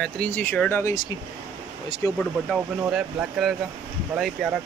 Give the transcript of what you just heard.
बेहतरीन सी शर्ट आ गई इसकी, और इसके ऊपर दुपट्टा ओपन हो रहा है ब्लैक कलर का, बड़ा ही प्यारा।